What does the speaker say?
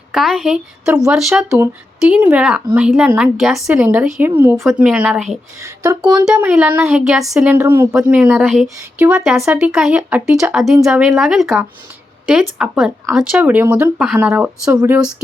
काय आहे तर वर्षातून 3 वेळा महिलांना गॅस सिलेंडर हे मोफत मिळणार आहे. तर कोणत्या महिलांना हे गॅस सिलेंडर मोफत मिळणार आहे किंवा त्यासाठी काही अटीच्या अधीन जावे लागेल का, तेच आपण आजच्या व्हिडिओमधून पाहणार आहोत. So video